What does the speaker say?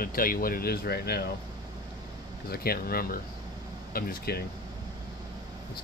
To tell you what it is right now, because I can't remember. I'm just kidding. It's